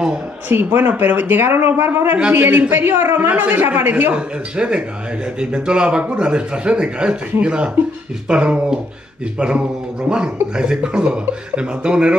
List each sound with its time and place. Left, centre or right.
0.5 s speech: right
4.1 s speech: centre